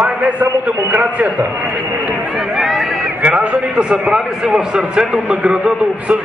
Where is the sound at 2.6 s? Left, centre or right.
Centre.